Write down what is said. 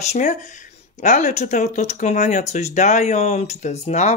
taśmie, ale czy te otoczkowania coś dają, czy to jest